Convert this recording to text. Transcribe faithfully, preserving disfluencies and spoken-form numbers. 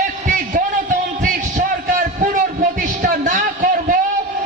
একটি গণতান্ত্রিক সরকার পুনর্প্রতিষ্ঠা না করব।